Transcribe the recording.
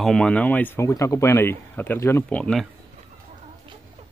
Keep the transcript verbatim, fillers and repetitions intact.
Arrumando não, mas vamos continuar acompanhando aí, até ela estiver no ponto, né?